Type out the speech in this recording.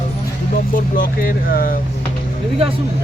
2 নম্বর ব্লকের এদিকে আসুন।